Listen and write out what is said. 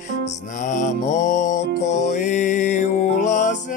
Znamo koji ulaze.